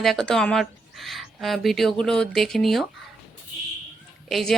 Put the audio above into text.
দেখো তো আমার ভিডিওগুলো দেখে নিও। এই যে।